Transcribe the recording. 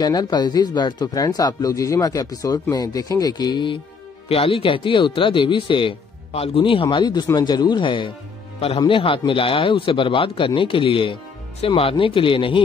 Channel पर इस बार। तो फ्रेंड्स, आप लोग जीजी माँ के एपिसोड में देखेंगे कि प्याली कहती है उत्तरा देवी से, फाल्गुनी हमारी दुश्मन जरूर है, पर हमने हाथ मिलाया है उसे बर्बाद करने के लिए, उसे मारने के लिए नहीं।